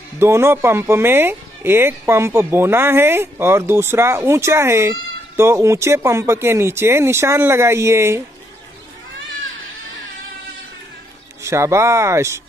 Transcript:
दोनों पंप में एक पंप बोना है और दूसरा ऊंचा है, तो ऊंचे पंप के नीचे निशान लगाइए। शाबाश।